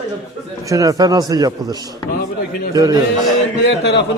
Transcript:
Künefe nasıl yapılır? Aha bu da künefenin Görüyoruz. diğer tarafını.